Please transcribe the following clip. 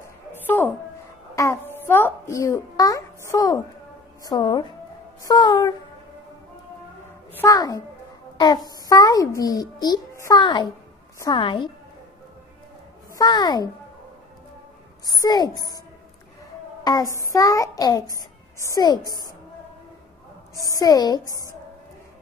4. F O U R 4 4 4. 5. F I V E 5 5 5. 6. S I X 6 6.